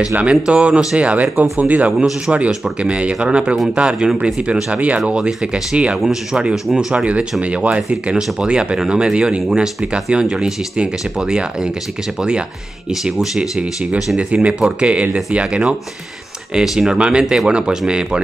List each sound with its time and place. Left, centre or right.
0.1 s speech: centre
1.9 s speech: centre
2.3 s speech: centre
6.9 s speech: centre
9.9 s speech: centre
13.4 s speech: centre
16.5 s speech: centre